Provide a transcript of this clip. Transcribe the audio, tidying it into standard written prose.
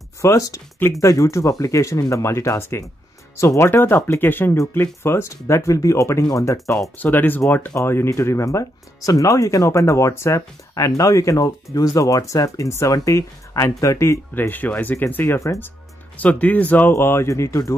First, click the YouTube application in the multitasking. So whatever the application you click first, that will be opening on the top. So that is what you need to remember. So now you can open the WhatsApp, and now you can use the WhatsApp in 70 and 30 ratio, as you can see here, friends. So this is how you need to do.